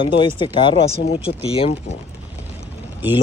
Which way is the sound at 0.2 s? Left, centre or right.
Centre.